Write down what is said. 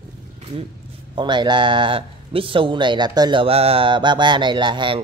Con này là Mitsu này là TL33 này là hàng.